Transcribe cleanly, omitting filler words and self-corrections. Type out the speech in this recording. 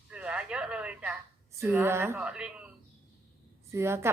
เสือเยอะเลยจ้ะ เสือ แล้วก็ลิง เสือกับ